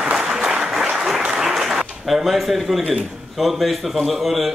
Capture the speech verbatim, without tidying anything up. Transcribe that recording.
Haar Majesteit de Koningin, grootmeester van de Orde.